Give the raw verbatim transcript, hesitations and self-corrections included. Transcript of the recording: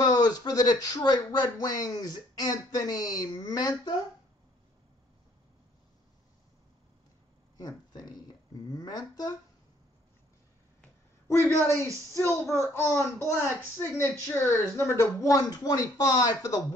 For the Detroit Red Wings, Anthony Mantha. Anthony Mantha. We've got a silver on black signatures, number to one twenty-five for the